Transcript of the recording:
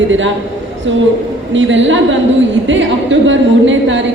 ಇದ್ದೀರಾ. ಸೊ ನೀವೆಲ್ಲ ಬಂದು ಇದೇ ಅಕ್ಟೋಬರ್ 3ನೇ ತಾರೀಕು.